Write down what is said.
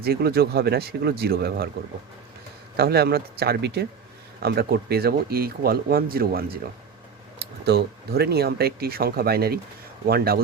যেগুলো যোগ হবে না সেগুলো 0 ব্যবহার করব। তাহলে আমরা 4 বিটের আমরা কোড পেয়ে যাব E equal 1010। তো ধরে নিয়ে আমরা একটি সংখ্যা বাইনারি 100।